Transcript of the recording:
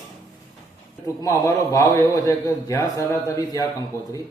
ટૂંકમાં અમારો ભાવ એવો છે કે જ્યાં સનાતની ત્યાં કંકોત્રી.